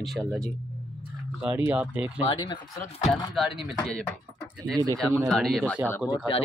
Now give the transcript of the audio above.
इंशाल्लाह जी। गाड़ी आप देख लें, गाड़ी में खूबसूरत जर्मन गाड़ी नहीं मिलती है ये भी। ये देखें जी, मैं गाड़ी है इधर से आपको दिखाता हूँ।